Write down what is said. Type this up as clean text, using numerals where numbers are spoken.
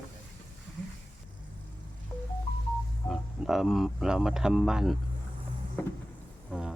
เรามาทำบ้าน